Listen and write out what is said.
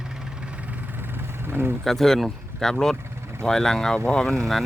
มันกระเทือนกับรถถอยหลังเอาเพราะมันนั้น